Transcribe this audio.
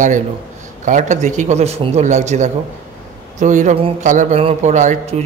এলো। কালারটা দেখেই কত সুন্দর লাগছে দেখো। তো এরকম কালার বেরোনোর পর আরেকটু।